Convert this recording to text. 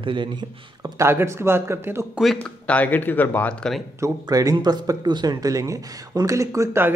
लेनी है। अब टारगेट्स की बात करते हैं तो क्विक टारगेट की अगर बात करें, जो ट्रेडिंग पर्सपेक्टिव से एंट्री लेंगे उनके लिए क्विक टारगेट।